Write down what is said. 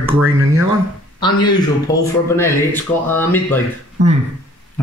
Green and yellow. Unusual, Paul, for a Benelli. It's got a mid-bead.